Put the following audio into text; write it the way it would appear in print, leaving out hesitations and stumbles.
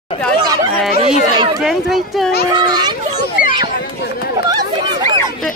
Ready, he's waiting, he's waiting.